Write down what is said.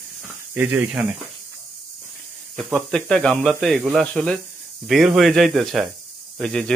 এই যে এখানে প্রত্যেকটা গামলাতে এগুলো আসলে বের হয়ে যাইতে চায়। ওই যে।